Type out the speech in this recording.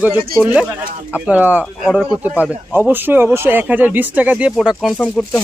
যোগাযোগ করলে আপনারা অর্ডার করতে পারবেন। অবশ্যই অবশ্যই 1020 টাকা দিয়ে প্রোডাক্ট কনফার্ম করতে।